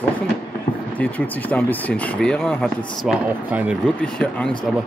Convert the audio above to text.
Wochen. Die tut sich da ein bisschen schwerer, hat jetzt zwar auch keine wirkliche Angst, aber